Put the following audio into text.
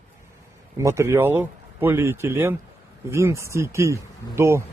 матеріалу, поліетилен. Він стійкий до